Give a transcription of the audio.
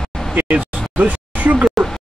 is the sugar